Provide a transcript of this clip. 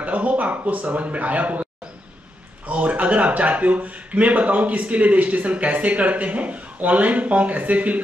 Hope आपको समझ में आया होगा। और अगर आप चाहते हो कि मैं बताऊं कि इसके लिए रजिस्ट्रेशन कैसे करते हैं, ऑनलाइन फॉर्म कैसे फिल